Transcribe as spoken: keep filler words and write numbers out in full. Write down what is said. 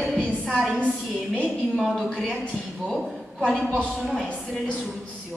Pensare insieme in modo creativo quali possono essere le soluzioni.